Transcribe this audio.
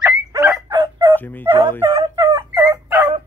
Jimmy Jelly.